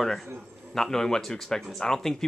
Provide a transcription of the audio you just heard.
Not knowing what to expect this. I don't think people.